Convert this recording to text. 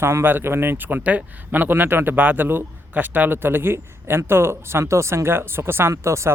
స్వామివారికి విన్నవించుకుంటే మనకున్నటువంటి బాధలు కష్టాలు తొలగి ఎంతో సంతోషంగా సుఖ సంతోషాలు.